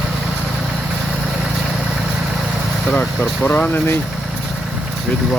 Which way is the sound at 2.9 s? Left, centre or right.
Left.